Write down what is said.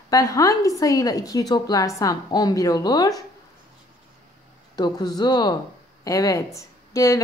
Ben hangi sayıyla 2'yi toplarsam 11 olur? 9'u. Evet. Gelelim.